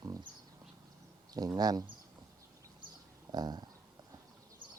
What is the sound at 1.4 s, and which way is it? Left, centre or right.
Speech, right.